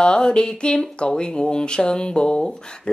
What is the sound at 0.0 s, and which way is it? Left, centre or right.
Speech, left.